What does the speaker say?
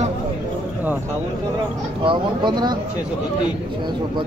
ہاں۔ 5815۔ 5815۔ 632۔ 632۔